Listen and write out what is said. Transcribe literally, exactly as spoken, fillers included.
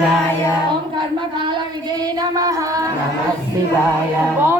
ఓం కర్మకాల విజయ నమః. నమః శివాయ. ఓం.